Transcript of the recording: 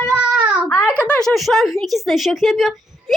Arkadaşlar, şu an ikisi de şaka yapıyor.